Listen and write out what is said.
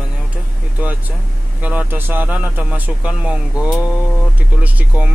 Udah itu aja. Kalau ada saran, ada masukan, monggo ditulis di komen.